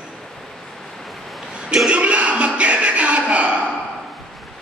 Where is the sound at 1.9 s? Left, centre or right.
Right.